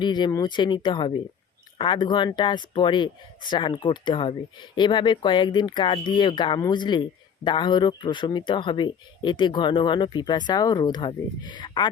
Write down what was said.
মুছে নিতে হবে। আধ ঘন্টা পরে স্নান করতে হবে। এভাবে কয়েকদিন কাত দিয়ে গা মুছলে দাহরোগ প্রশমিত হবে। এতে ঘন ঘন পিপাসাও রোধ হবে।